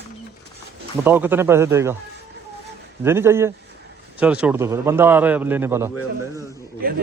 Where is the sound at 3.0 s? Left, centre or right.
Centre.